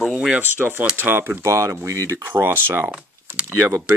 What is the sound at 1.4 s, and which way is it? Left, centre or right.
Speech, right.